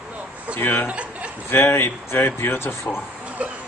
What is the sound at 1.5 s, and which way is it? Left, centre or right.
Speech, left.